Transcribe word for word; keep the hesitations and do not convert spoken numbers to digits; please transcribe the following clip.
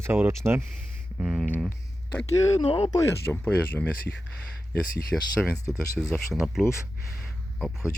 Całoroczne. Mm, takie, no pojeżdżą, pojeżdżą. Jest ich, jest ich jeszcze, więc to też jest zawsze na plus. Obchodzi.